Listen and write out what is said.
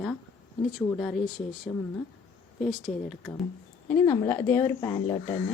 ഇനി ചൂടാറിയ ശേഷം ഒന്ന് പേസ്റ്റ് ചെയ്തെടുക്കാം. ഇനി നമ്മൾ അതേ ഒരു പാനിലോട്ട് തന്നെ.